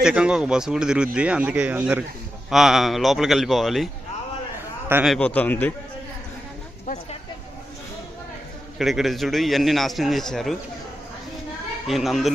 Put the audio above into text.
ప్రత్యేకంగా ఒక బస్సు కూడా తిరుగుద్ది, అందుకే అందరికి లోపలికి వెళ్ళిపోవాలి, టైం అయిపోతుంది. ఇక్కడ చూడు, ఇవన్నీ నాశనం చేశారు ఈ నందులు.